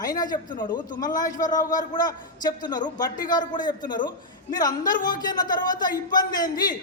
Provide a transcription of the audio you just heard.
అయినా చెప్తున్నాడు, తుమ్మల నాగేశ్వరరావు గారు కూడా చెప్తున్నారు, భట్టి గారు కూడా చెప్తున్నారు. మీరు అందరు ఓకే అన్న తర్వాత ఇబ్బంది ఏంది?